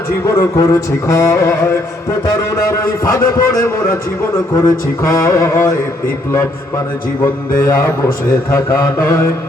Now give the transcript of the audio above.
জীবন করেছি ক্ষয়, প্রতারণার ওই ফাঁদে পড়ে মোরা জীবন করেছি ক্ষয়। বিপ্লব মানে জীবন দেয়া, বসে থাকা নয়।